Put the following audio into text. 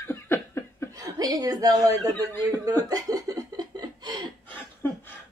Я не знала этот анекдот.